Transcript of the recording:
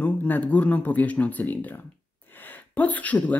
Nad górną powierzchnią cylindra. Pod skrzydłem.